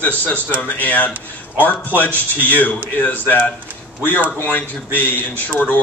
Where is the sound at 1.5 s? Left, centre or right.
Right.